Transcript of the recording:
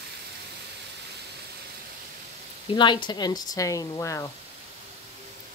You like to entertain well.